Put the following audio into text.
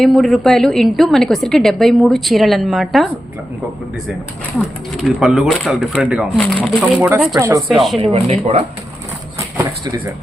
3 రూపాయలు ఇంటూ మనకి వచ్చరికి 73 చీరలు అనమాట. ఇట్లా ఇంకొక డిజైన్. ఇది పళ్ళు కూడా చాలా డిఫరెంట్ గా ఉంది. మొత్తం కూడా కూడా చాలా స్పెషల్స్ గా ఉన్నాయి ఇవన్నీ కూడా. Next design.